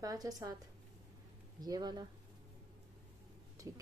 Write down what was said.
Patch है साथ ये वाला, ठीक।